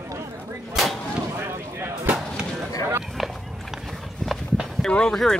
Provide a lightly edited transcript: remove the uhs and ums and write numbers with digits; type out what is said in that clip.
We're over here at